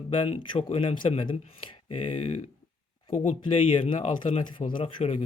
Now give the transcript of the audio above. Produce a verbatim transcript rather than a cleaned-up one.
Ben çok önemsemedim. E, Google Play yerine alternatif olarak şöyle.